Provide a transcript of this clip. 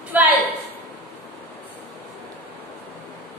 12.